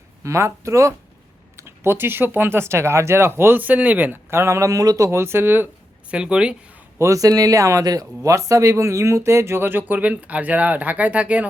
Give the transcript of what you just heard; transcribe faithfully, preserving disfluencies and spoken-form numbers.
মাত্র পঁচিশশো পঞ্চাশ টাকা। আর যারা হোলসেল নেবেন, কারণ আমরা মূলত হোলসেল সেল করি, হোলসেল নিলে আমাদের হোয়াটসঅ্যাপ এবং ইমোতে যোগাযোগ করবেন। আর যারা ঢাকায় থাকেন।